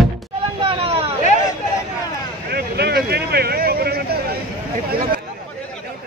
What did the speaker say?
Telangana.